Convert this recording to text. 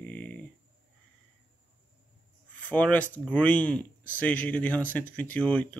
Forest Green, 6 GB de RAM, 128.